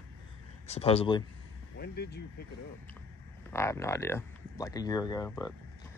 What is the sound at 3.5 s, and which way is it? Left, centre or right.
Speech, centre.